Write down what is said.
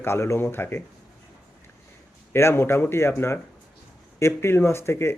কালো লোমও থাকে। এরা মোটামুটি আপনার এপ্রিল মাস থেকে।